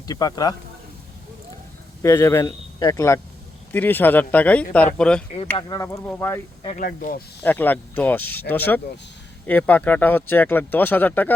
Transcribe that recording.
একটি পাকড়া পেয়ে যাবেন 1,30,000 টাকায়। তারপরে এই পাকড়াটা পড়বো ভাই 1,10,000। 1,10,000। দর্শক, এই পাকড়াটা হচ্ছে 1,10,000 টাকা।